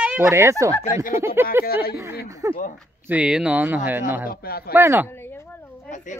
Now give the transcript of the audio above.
Por eso. ¿Crees que los dos van a quedar ahí mismo? Sí, no, no sé, no sé. Bueno. Así.